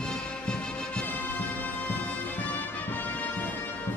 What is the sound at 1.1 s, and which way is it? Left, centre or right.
Music, left.